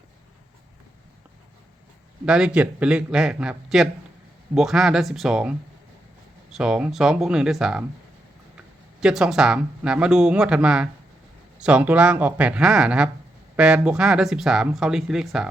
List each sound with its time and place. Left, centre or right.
2.2 s speech: centre
6.6 s speech: centre